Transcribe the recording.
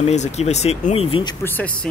Mesa aqui vai ser 1,20 por 60.